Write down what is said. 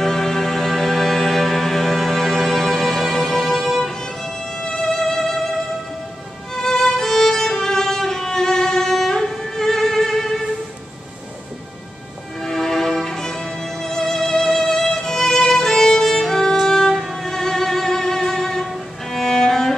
(no speech)